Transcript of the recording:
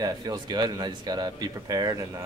Yeah, it feels good, and I just gotta be prepared and